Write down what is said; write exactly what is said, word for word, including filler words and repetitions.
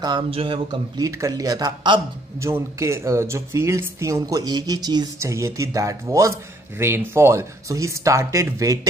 काम जो है वो कंप्लीट कर लिया था। अब जो उनके जो फील्ड्स थी उनको एक ही चीज चाहिए थी, that was rainfall. So he started waiting.